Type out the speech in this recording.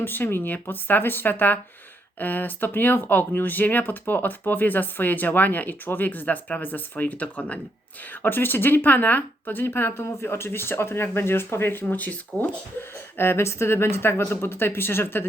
Przeminie, podstawy świata stopnieją w ogniu, ziemia odpowie za swoje działania i człowiek zda sprawę ze swoich dokonań. Oczywiście Dzień Pana, to Dzień Pana to mówi oczywiście o tym, jak będzie już po wielkim ucisku, więc wtedy będzie tak, bo tutaj pisze, że wtedy